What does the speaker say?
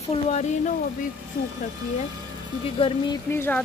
फुलवारी है ना वो अभी सूख रखी है क्योंकि गर्मी इतनी ज़्यादा।